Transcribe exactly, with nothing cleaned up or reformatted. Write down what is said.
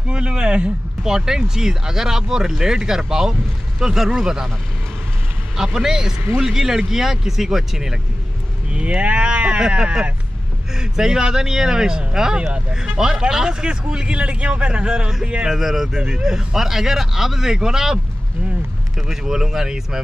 School में। Important चीज अगर आप वो रिलेट कर पाओ तो जरूर बताना। अपने स्कूल की लड़कियां किसी को अच्छी नहीं लगती। Yes. सही बात है नहीं है रमेश? हाँ? सही बात है। और पड़ोस के स्कूल की लड़कियों पे नजर होती है, नजर होती थी। और अगर अब देखो ना आप, तो कुछ बोलूंगा नहीं इसमें।